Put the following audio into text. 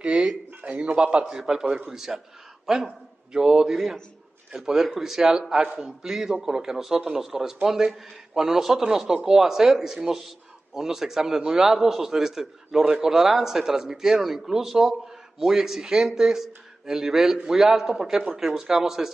Que ahí no va a participar el Poder Judicial. Bueno, yo diría, el Poder Judicial ha cumplido con lo que a nosotros nos corresponde. Cuando a nosotros nos tocó hacer, hicimos unos exámenes muy arduos, ustedes lo recordarán, se transmitieron incluso, muy exigentes, el nivel muy alto. ¿Por qué? Porque buscamos